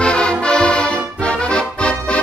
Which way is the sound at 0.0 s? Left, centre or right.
Centre.